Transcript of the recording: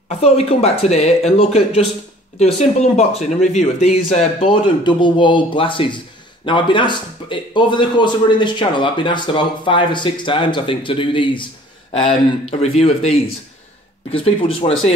I thought we'd come back today and look at just do a simple unboxing and review of these Bodum double wall glasses. Now, I've been asked, over the course of running this channel, I've been asked about 5 or 6 times, I think, to do these, a review of these, because people just want to see.